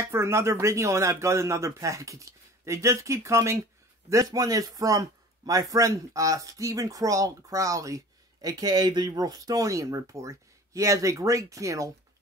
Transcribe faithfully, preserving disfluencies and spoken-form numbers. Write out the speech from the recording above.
For another video, and I've got another package. They just keep coming. This one is from my friend uh, Stephen Crowley, aka the Rolstonian Report. He has a great channel.